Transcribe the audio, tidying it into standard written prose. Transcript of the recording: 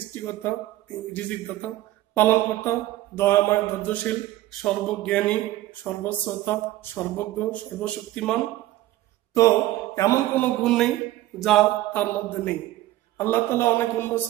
সৃষ্টিকর্তা, তিনি রিজিকদাতা, পালনকর্তা, দয়াময়, ধৈর্যশীল, সর্বজ্ঞানী, সর্বশ্রোতা, সর্বজ্ঞ, সর্বশক্তিমান। তো এমন কোনো গুণ নেই যা তার মধ্যে নেই। আল্লাহ তাআলা অনেক গুণ।